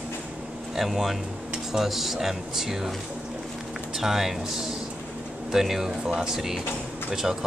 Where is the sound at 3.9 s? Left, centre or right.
Centre.